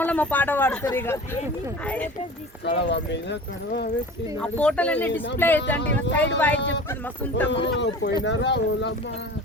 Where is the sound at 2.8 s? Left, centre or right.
Left.